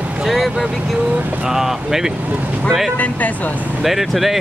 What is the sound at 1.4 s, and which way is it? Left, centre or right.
Speech, centre.